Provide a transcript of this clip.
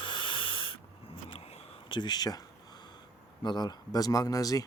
Oczywiście nadal bez magnezji.